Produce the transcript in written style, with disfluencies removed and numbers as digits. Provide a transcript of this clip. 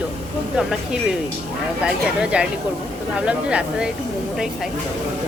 কিন্তু আমরা খেয়ে বেরোইনি, গাড়িতে এতটা জার্নি করবো, তো ভাবলাম যে রাস্তায় একটু মোমোটাই খাই।